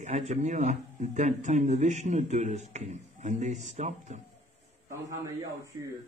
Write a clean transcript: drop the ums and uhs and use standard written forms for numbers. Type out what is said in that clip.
Ajamila, at that time the Vishnu Dutas came and they stopped him. 当他们要去。